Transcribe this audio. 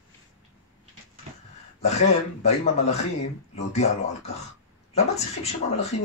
לכן באים המלאכים להודיע לו על כך. למה צריכים שהמלאכים